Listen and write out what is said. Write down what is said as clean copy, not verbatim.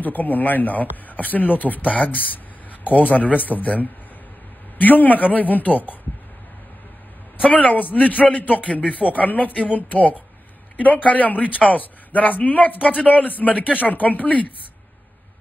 To come online now. I've seen lots of tags, calls, and the rest of them. The young man cannot even talk. Somebody that was literally talking before cannot even talk. You don't carry him reach house that has not gotten all his medication complete.